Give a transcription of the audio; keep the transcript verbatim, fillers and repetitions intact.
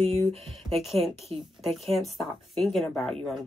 You. They can't keep, they can't stop thinking about you. I'm